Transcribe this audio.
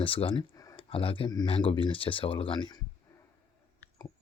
కానీ, అలాగే mango business చేసేవాళ్ళు కానీ.